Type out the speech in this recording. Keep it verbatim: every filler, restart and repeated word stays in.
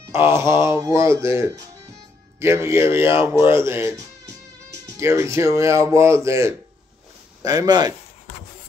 Uh-huh, I'm worth it. Give me, give me, I'm worth it. Give it to me, I'm worth it. Very much.